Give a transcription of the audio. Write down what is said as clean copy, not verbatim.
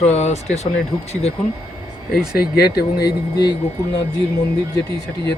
স্টেশনে ঢুকছি। দেখুন এই সেই গেট এবং এই দিক দিয়ে গোকুলনাথজির মন্দির যেটি, সেটি।